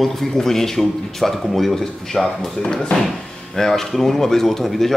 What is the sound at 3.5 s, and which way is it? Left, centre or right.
Speech, centre.